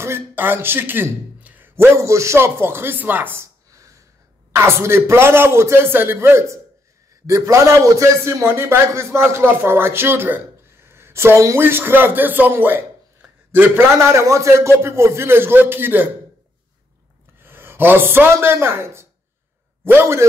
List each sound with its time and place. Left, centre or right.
0.0 s a man's voice: right
2.0 s a man's voice: right
4.5 s a man's voice: right
17.4 s a man's voice: right